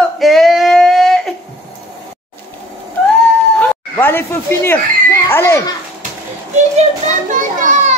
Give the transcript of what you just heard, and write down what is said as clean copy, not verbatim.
Et bon, allez, faut finir. Allez.